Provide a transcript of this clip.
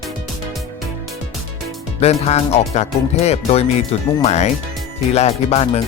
เดินทางออกจากกรุงเทพโดยมีจุดมุ่งหมาย ที่แรกที่บ้านเมือง